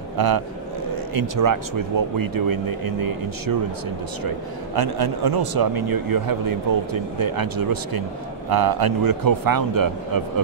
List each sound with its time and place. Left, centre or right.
0.2 s speech: right
4.7 s speech: right